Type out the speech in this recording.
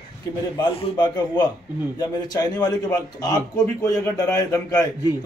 कि मेरे बाल कोई बाका हुआ या मेरे चाहने वाले के बाल, तो आपको भी कोई अगर डराए धमकाए।